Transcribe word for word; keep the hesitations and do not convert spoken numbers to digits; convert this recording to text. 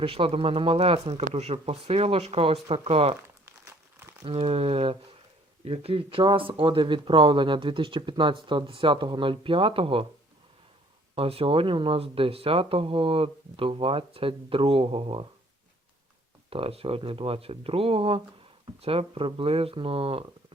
Прийшла до мене малесенька дуже посилочка, ось така. Е, який час оде відправлення дві тисячі п'ятнадцятого десятого нуль п'ятого. А сьогодні у нас десятого двадцять другого. Та, сьогодні двадцять другого. Це приблизно.